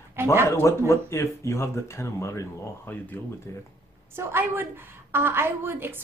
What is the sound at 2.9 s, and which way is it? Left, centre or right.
Speech, left.